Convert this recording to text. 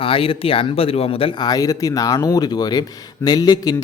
1050 രൂപ മുതൽ 1400 രൂപ വരെയും, നെല്ല്.